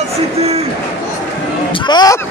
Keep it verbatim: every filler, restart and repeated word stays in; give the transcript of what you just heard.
City!